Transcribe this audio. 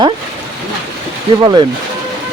কি বলেন?